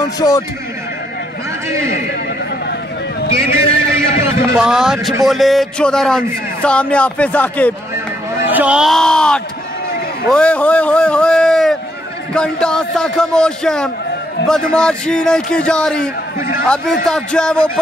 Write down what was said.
Shot. 5 बोले 14 run. सामने हाफिज Aqib, shot, ओए होए होए होए, घंटा सा खामोश है, बदमाशी नहीं की जा रही अभी तक जो है वो।